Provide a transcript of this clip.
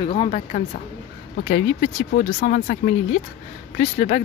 Le grand bac comme ça. Donc il y a 8 petits pots de 125 ml, plus le bac.